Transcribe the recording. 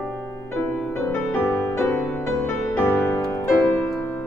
(no speech)